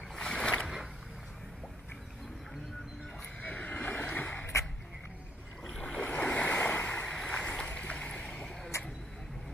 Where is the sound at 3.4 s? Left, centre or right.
Left.